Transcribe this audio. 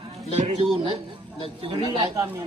លើកជូនណាលើកជូនណា។